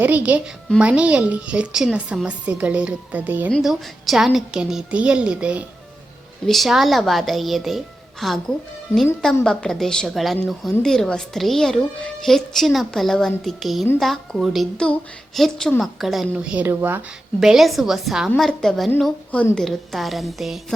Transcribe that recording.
ಮನೆಯಲ್ಲಿ ಹೆಚ್ಚಿನ ಸಮಸ್ಯೆಗಳಿರುತ್ತದೆ ಎಂದು ಚಾಣಕ್ಯ ನೀತಿಯಲ್ಲಿದೆ. ವಿಶಾಲವಾದ ಎದೆ ಹಾಗೂ ನಿತಂಬ ಪ್ರದೇಶಗಳನ್ನು ಹೊಂದಿರುವ ಸ್ತ್ರೀಯರು ಹೆಚ್ಚಿನ ಫಲವಂತಿಕೆಯಿಂದ ಕೂಡಿದ್ದು, ಹೆಚ್ಚು ಮಕ್ಕಳನ್ನು ಹೆರುವ, ಬೆಳೆಸುವ ಸಾಮರ್ಥ್ಯವನ್ನು ಹೊಂದಿರುತ್ತಾರಂತೆ.